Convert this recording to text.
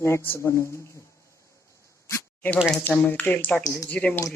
Snacks बनवून घेऊ. हे बघा, ह्याच्यामध्ये तेल टाकले, जिरे मोहरी.